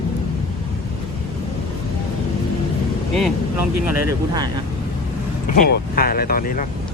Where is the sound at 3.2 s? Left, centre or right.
Centre.